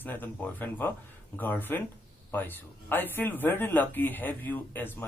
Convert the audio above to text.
এজন বয়ফ্ৰেণ্ড বা গাৰ্লফ্ৰেণ্ড পাইছো। I feel very lucky have you as my